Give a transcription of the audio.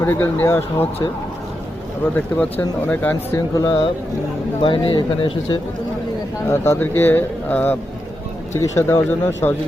Medical নিয়ে আসা হচ্ছে। আপনারা দেখতে পাচ্ছেন অনেক আইন শৃঙ্খলা বাহিনী এখানে এসেছে, তাদেরকে চিকিৎসা দেওয়ার জন্য সহযোগিতা।